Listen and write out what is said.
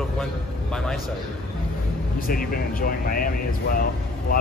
Went by my side. You said you've been enjoying Miami as well. A lot.